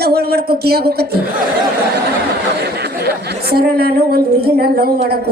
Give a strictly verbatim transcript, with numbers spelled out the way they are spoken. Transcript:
ಹೋಳ್ ಮಾಡ್ಕೊ ಕಿಯಾಗ ಹೋಗತಿ. ಸರ, ನಾನು ಒಂದು ಹುಡುಗಿನ ಲವ್ ಮಾಡಕ್.